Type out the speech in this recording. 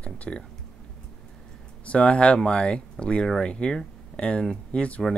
Two. So I have my leader right here, and he's running.